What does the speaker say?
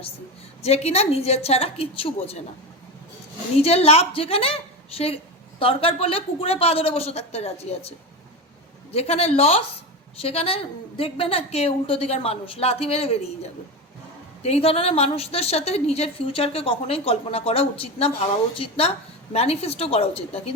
যে কিনা নিজের ছাড়া কিচ্ছু বোঝে না। নিজের লাভ যেখানে, সে দরকার পড়লে কুকুরে পা ধরে বসে থাকতে রাজি আছে। যেখানে লস, সেখানে দেখবে না কে উল্টো দিকের মানুষ, লাথি মেরে বেরিয়ে যাবে। তো এই ধরনের মানুষদের সাথে নিজের ফিউচারকে কখনোই কল্পনা করা উচিত না, ভাবা উচিত না, ম্যানিফেস্টো করা উচিত না। কিন্তু।